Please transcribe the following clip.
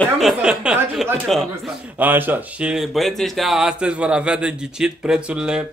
Îmi place jocul ăsta. Așa, și băieții ăștia astăzi vor avea de ghicit prețurile.